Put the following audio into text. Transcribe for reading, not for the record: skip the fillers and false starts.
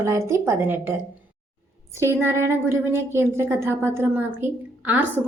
1918. ശ്രീനാരായണ ഗുരുവിനെ കേന്ദ്ര കഥാപാത്രമാക്കി ആർ.